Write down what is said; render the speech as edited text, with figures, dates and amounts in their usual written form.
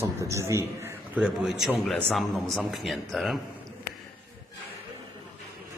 Są te drzwi, które były ciągle za mną zamknięte.